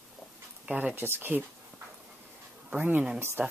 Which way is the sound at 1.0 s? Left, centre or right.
Right.